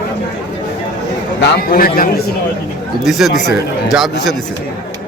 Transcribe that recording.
দাম দিছে দিছে, যা দিছে দিছে।